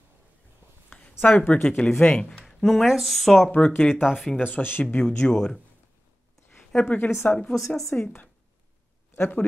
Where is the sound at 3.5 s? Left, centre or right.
Left.